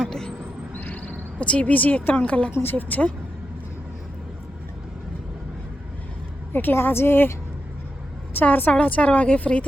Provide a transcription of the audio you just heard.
માટે. પછી બીજી એક 3 કલાકની શિફ્ટ છે. એટલે આજે 4, 4:30 વાગે ફ્રી.